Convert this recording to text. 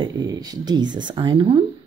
Ich dieses Einhorn.